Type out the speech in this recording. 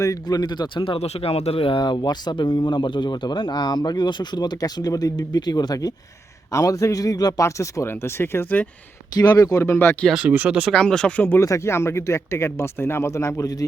ইটগুলো নিতে চাচ্ছেন তারা দর্শক আমাদের হোয়াটসঅ্যাপ এবং ইমো নাম্বার যোগাযোগ করতে পারেন। আমরা কিন্তু দর্শক শুধুমাত্র cash on delivery বিক্রি করে থাকি। আমাদের থেকে যদি এগুলো পারচেস করেন তো সেক্ষেত্রে কীভাবে করবেন বা কী আসে বিষয়, দর্শক আমরা সবসময় বলে থাকি আমরা কিন্তু এক টাকা অ্যাডভান্স নেই না। আমাদের নাম করে যদি।